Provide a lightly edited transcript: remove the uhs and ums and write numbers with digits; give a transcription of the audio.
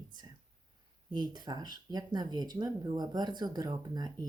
Jej twarz, jak na wiedźmę, była bardzo drobna i